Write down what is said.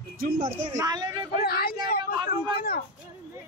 Zoom मारते. नाले में कोई आएंगे, भागो ना.